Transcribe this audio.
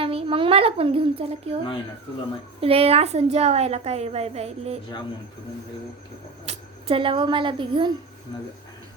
आम्ही. मग मला पण घेऊन चला की हो. नाही ना, तुला नाही. लय असं जेवायला काय बाय बाय ले. जामून फिरून लय ओके बाबा. चला हो मला बी घेऊन. नग.